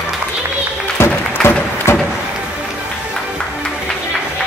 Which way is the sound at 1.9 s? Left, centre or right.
Left.